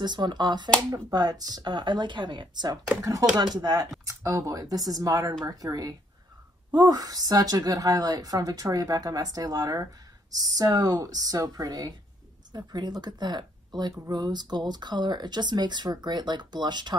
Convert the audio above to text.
This one often, but I like having it, so I'm gonna hold on to that. Oh boy, this is Modern Mercury. Whew, such a good highlight from Victoria Beckham Estée Lauder. So, so pretty. Isn't that pretty? Look at that like rose gold color. It just makes for a great like blush top.